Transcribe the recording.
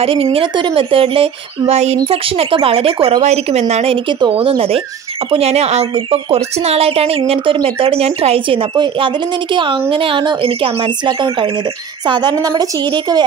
കാര്യം ഇങ്ങനത്തെ ഒരു മെത്തേഡിൽ ഇൻഫെക്ഷനൊക്കെ വളരെ കുറവായിരിക്കുമെന്നാണ് എനിക്ക് തോന്നുന്നത്. അപ്പോൾ ഞാൻ ഇപ്പോൾ കുറച്ച് നാളായിട്ടാണ് ഇങ്ങനത്തെ ഒരു മെത്തേഡ് ഞാൻ ട്രൈ ചെയ്യുന്നത്. അപ്പോൾ അതിൽ നിന്ന് എനിക്ക് അങ്ങനെയാണ് എനിക്ക് മനസ്സിലാക്കാൻ കഴിഞ്ഞത്. സാധാരണ നമ്മുടെ ചീരയൊക്കെ.